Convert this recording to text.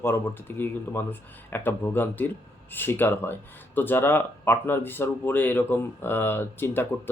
পরবর্তীতে গিয়ে কিন্তু মানুষ একটা ভোগান্তির শিকার হয়। তো যারা পার্টনার ভিসার উপরে এরকম চিন্তা করতে।